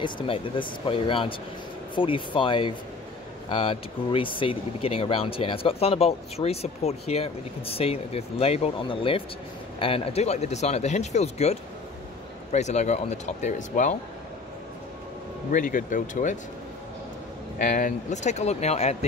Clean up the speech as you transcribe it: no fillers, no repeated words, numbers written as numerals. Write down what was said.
Estimate that this is probably around 45 degrees C that you'll be getting around here. Now it's got Thunderbolt 3 support here, you can see that it's labeled on the left, and I do like the design of the hinge. Feels good. Razer logo on the top there as well. Really good build to it. And let's take a look now at